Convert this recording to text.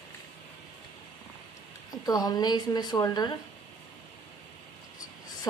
तो हमने इसमें शोल्डर।